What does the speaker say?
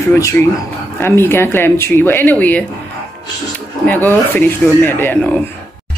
Fruit tree. And me can climb tree. But anyway, me go finish doing me there now.